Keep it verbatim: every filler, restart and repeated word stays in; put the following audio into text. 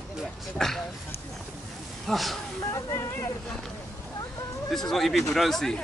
This is what you people don't see.